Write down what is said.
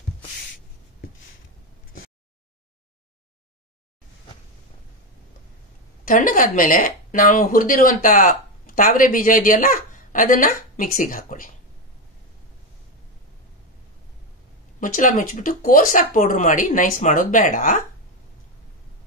ತಣ್ಣಗಾದ್ಮೇಲೆ ನಾವು ಹುರಿದಿರುವಂಥ ತಾವರೆ ಬೀಜ ಇದೆಯಲ್ಲ, ಅದನ್ನು ಮಿಕ್ಸಿಗೆ ಹಾಕ್ಕೊಳ್ಳಿ. ಮುಚ್ಚಳ ಮುಚ್ಚಿಬಿಟ್ಟು ಕೋರ್ಸಾಗಿ ಪೌಡ್ರ್ ಮಾಡಿ, ನೈಸ್ ಮಾಡೋದು ಬೇಡ.